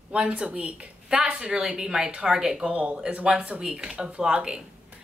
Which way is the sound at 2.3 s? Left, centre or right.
Centre.